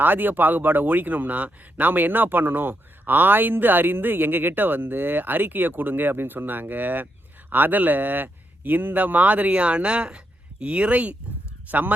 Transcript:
சாதிய பாகுபாடை ஒழிக்கணும்னா நாம் என்ன பண்ணணும், ஆய்ந்து அறிந்து எங்ககிட்ட வந்து அறிக்கையை கொடுங்க அப்படின்னு சொன்னாங்க. அதில் இந்த மாதிரியான இறை.